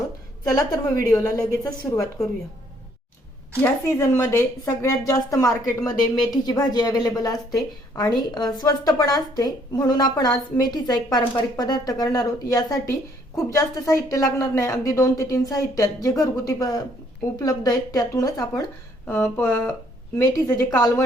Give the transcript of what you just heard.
चला तर मग व्हिडिओला लगेचच सुरुवात करूया. या सीझनमध्ये सगळ्यात जास्त मार्केटमध्ये मेथीची भाजी अवेलेबल असते आणि स्वस्त पण असते, म्हणून आपण आज मेथीचा एक पारंपरिक पदार्थ करणार आहोत. यासाठी खूप जास्त साहित्य लागणार नाही, अगदी 2 ते 3 साहित्यात जे घरगुती उपलब्ध आहेत त्यातूनच आपण मेथीचं जे कालवण.